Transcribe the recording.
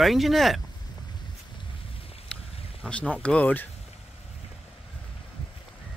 Strange, isn't it? That's not good.